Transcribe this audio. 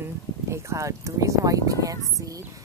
A cloud. The reason why you can't see